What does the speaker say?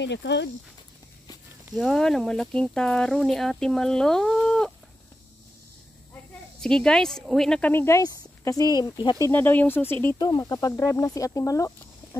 Yan, ang malaking taro ni Ate Malo. Sige guys, uwi na kami guys. Kasi ihatid na daw yung susi dito. Makapag-drive na si Ate Malo.